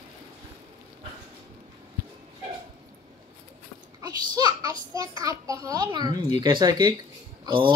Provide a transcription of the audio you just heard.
अच्छे अच्छे खाते हैं ना। ये कैसा है केक?